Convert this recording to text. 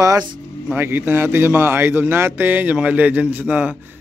Makikita natin yung mga idol natin, yung mga legends na.